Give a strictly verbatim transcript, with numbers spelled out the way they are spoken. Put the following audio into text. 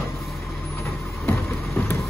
(no speech)